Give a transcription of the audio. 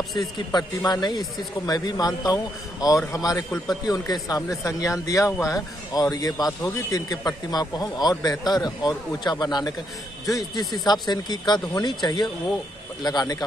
से इसकी प्रतिमा नहीं, इस चीज़ को मैं भी मानता हूँ और हमारे कुलपति उनके सामने संज्ञान दिया हुआ है और ये बात होगी तो इनके प्रतिमा को हम और बेहतर और ऊंचा बनाने का जो जिस हिसाब से इनकी कद होनी चाहिए वो लगाने का।